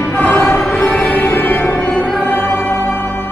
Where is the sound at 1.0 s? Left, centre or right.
Centre.